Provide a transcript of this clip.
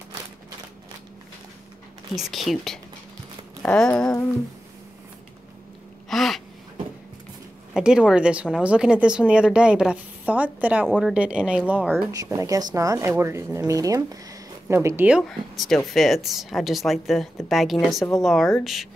He's cute. I did order this one. I was looking at this one the other day, but I thought that I ordered it in a large, but I guess not. I ordered it in a medium. No big deal. It still fits. I just like the bagginess of a large.